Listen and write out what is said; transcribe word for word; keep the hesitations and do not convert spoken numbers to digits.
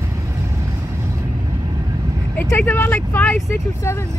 It takes about like five, six, or seven minutes.